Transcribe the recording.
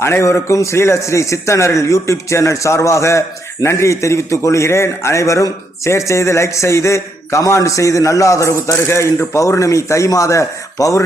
அனைவருக்கும் Srilasri சித்தனருள் YouTube channel சார்பாக நன்றியை தெரிவித்துக் கொள்கிறேன். அனைவரும் ஷேர் செய்து, லைக் செய்து, கமாண்ட் செய்து நல்ல ஆதரவு தருக. இன்று பௌர்ணமி, தை மாத பௌர்ணமி.